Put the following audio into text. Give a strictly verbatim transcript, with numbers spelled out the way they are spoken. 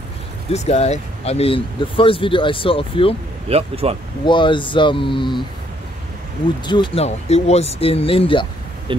This guy, I mean, the first video I saw of you Yep, which one? Was um, would you no, it was in India. In